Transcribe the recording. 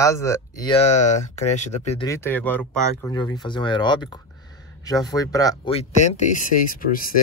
Casa e a creche da Pedrita e agora o parque onde eu vim fazer um aeróbico já foi para 86%